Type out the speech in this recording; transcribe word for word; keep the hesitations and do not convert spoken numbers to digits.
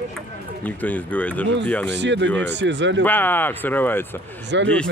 Никто не сбивает, даже пьяные Ну, все, да не не сбивают. Все, залет. Бах, срывается. Залетные.